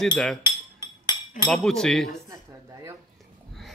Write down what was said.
Ide. Babuci. Ezt ne törd el, jó?